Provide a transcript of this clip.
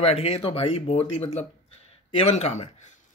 बैठ गए तो भाई बहुत ही मतलब A1 काम है।